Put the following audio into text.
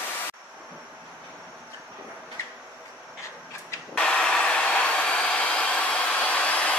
(no speech)